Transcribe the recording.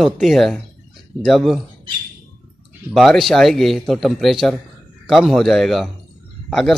होती है, जब बारिश आएगी तो टेम्परेचर कम हो जाएगा। अगर।